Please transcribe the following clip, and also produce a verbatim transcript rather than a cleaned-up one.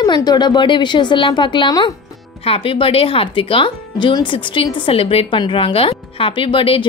மந்தோட birthday wishes எல்லாம் பார்க்கலாமா? Happy birthday Harthika, June sixteenth celebrate பண்ணுறாங்க. Happy birthday.